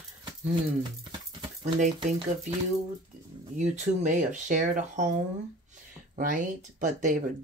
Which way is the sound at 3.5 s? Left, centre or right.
Right.